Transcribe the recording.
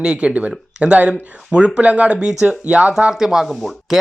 ഉന്നയിക്കേണ്ടി വരും. എന്തായാലും മുഴപ്പിലങ്ങാട് ബീച്ച് യാഥാർത്ഥ്യമാകുമ്പോൾ